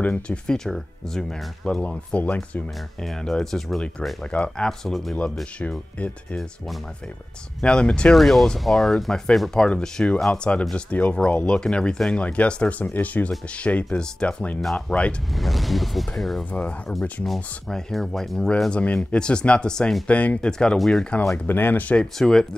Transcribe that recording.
To feature Zoom Air, let alone full-length Zoom Air, and it's just really great. Like, I absolutely love this shoe. It is one of my favorites. Now, the materials are my favorite part of the shoe outside of just the overall look and everything. Like, yes, there's some issues, like the shape is definitely not right. We got a beautiful pair of originals right here, white and reds. I mean, it's just not the same thing. It's got a weird kind of like banana shape to it.